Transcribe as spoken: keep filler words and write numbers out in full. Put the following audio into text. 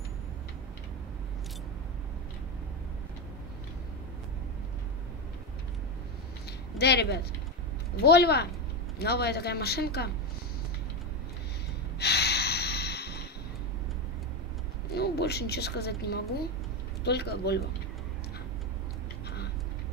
Да, ребят, Вольво, новая такая машинка. Ну, больше ничего сказать не могу, только Вольво.